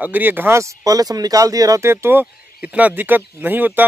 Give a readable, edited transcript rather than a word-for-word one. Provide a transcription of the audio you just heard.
अगर ये घास पहले से हम निकाल दिए रहते तो इतना दिक्कत नहीं होता।